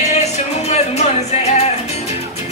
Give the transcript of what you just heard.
Show me where the money's at.